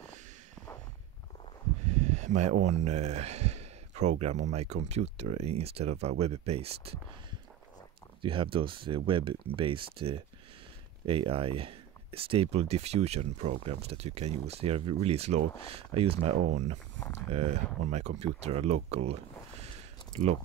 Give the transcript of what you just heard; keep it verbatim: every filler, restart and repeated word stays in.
my own uh, program on my computer instead of a web-based. You have those uh, web-based uh, A I stable diffusion programs that you can use. They are really slow. I use my own uh, on my computer, a local local.